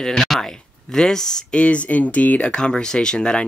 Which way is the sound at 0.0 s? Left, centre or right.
Centre.